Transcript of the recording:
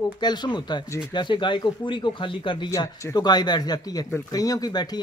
वो कैल्शियम होता है। जैसे गाय को पूरी को खाली कर दिया तो गाय बैठ जाती है, कईयों की बैठी।